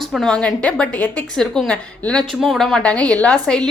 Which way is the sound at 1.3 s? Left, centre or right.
Centre.